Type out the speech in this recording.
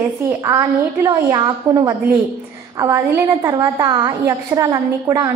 వేసి ఆ నీటిలో ఈ ఆకును వదిలిన తర్వాత ఈ అక్షరాలన్నీ కూడా.